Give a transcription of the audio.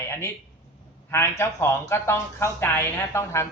อันนี้ ทางเจ้าของก็ต้องเข้าใจนะต้องทำ